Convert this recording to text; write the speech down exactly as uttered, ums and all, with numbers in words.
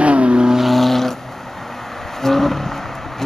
(no speech)